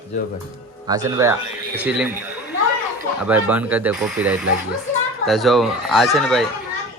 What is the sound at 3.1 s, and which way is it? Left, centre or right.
Speech, centre.